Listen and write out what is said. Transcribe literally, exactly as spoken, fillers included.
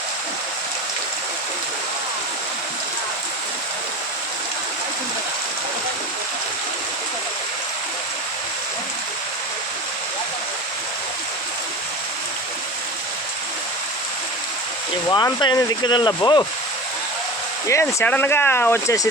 ఈ వాంత ఏంది దిక్కుదల్లబ్బో, ఏంది సడన్గా వచ్చేసి.